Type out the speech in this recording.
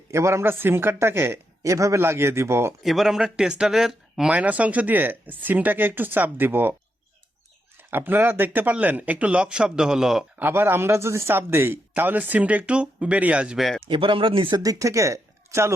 এবার আমরা সিম কার্ডটাকে এভাবে লাগিয়ে দিব। এবার আমরা টেস্টারের মাইনাস অংশ দিয়ে সিমটাকে একটু চাপ দিব। আপনারা দেখতে পারলেন একটু লক শব্দ হলো। আবার আমরা যদি চাপ দেই তাহলে সিমটা একটু বেরিয়ে আসবে। এবার আমরা নিচের দিক থেকে চালু।